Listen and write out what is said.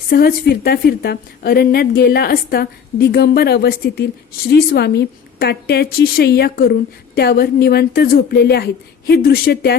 सहज फिरता फिरता अरण्यात गेला असता दिगंबर अवस्थेतील श्री स्वामी काट्याची शय्या करून त्यावर निवांत झोपलेले आहेत. हे दृश्य त्या.